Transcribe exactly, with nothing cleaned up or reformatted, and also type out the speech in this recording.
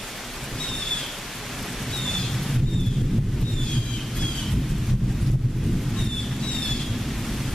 (no speech)